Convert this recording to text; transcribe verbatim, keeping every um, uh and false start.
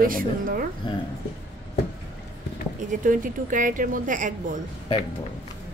সুন্দর। হ্যাঁ, এই যে টোয়েন্টি টু ক্যারেটের মধ্যে এক বল, এক বল।